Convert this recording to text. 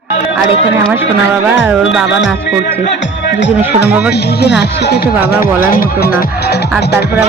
আর এখানে আমার সোনা বাবা আর ওর বাবা নাচ করছে দুজনে। সোনা বাবা কি যে নাচ শিখেছে বাবা, বলার মতো না। আর তারপরে।